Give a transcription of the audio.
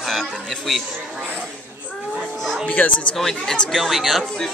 Happen if we, because it's going up.